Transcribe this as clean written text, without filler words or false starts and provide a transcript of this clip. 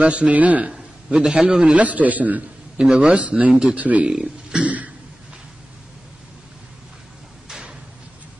With the help of an illustration in the verse 93.